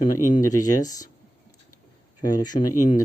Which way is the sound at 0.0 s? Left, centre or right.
Centre.